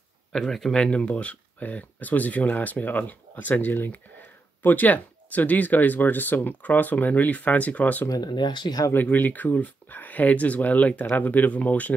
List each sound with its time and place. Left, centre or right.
0.3 s speech: centre
0.7 s speech: centre